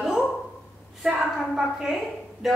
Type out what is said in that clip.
Lalu saya akan pakai.